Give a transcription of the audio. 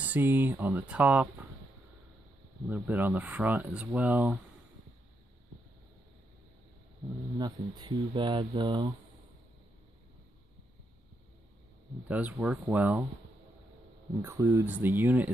See on the top, a little bit on the front as well. Nothing too bad though. It does work well. Includes the unit.